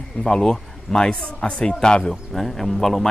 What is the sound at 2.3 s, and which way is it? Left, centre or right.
Speech, centre.